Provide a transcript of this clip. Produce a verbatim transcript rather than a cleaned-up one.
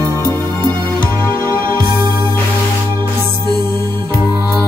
Rừng hoa.